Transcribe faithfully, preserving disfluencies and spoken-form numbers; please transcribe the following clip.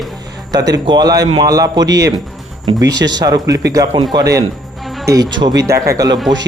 তাদের গলায় মালা পরিয়ে বিশেষ স্মারকলিপি জ্ঞাপন করেন। এই ছবি দেখা গেল। বসি।